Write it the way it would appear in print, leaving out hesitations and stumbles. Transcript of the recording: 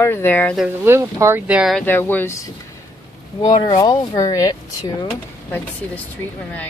There's a little park there. There was water all over it too. Let's see the street when I